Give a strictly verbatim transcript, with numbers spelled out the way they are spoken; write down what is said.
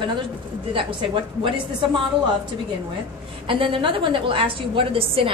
Another that will say, what, what is this a model of to begin with? And then another one that will ask you, what are the synapses?